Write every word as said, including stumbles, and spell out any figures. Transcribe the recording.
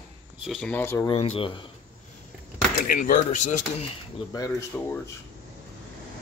The system also runs a an inverter system with a battery storage.